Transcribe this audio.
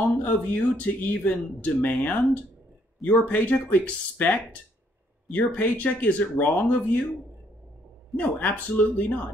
Of you to even demand your paycheck, expect your paycheck? Is it wrong of you? No, absolutely not.